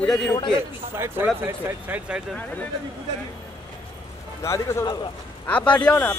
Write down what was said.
पूजा जी रुकिए थोड़ा पीछे। साइड साइड गाड़ी का थोड़ा आप बैठ जाओ ना।